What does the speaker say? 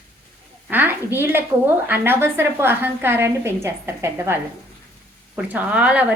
వీళ్లకు అనవసరపు అహంకారాన్ని పెంచేస్తారు పెద్దవాళ్ళు. ఇప్పుడు చాలా వరకు.